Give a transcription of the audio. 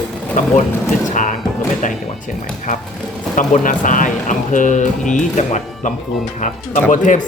ตำบลตึกช้างอำเภอแม่แตงจังหวัดเชียงใหม่ครับ ตำบลนาทรายอำเภอลี้จังหวัดลำพูนครับ ตำบลเทพ